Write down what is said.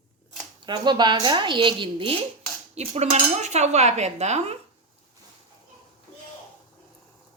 రవ్వ బాగా ఏగింది. ఇప్పుడు మనము స్టవ్ ఆపేద్దాం.